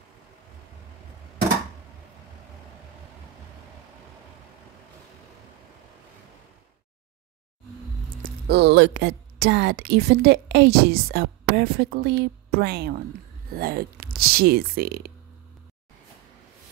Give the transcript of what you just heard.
Look at that, even the edges are perfectly brown. Look juicy.